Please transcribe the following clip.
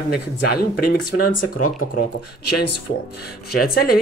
Zahlen Premix Finanzen крок по кроку. Chance 4. Вчиться.